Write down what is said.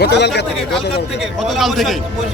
গতকাল থেকে। গতকাল থেকে।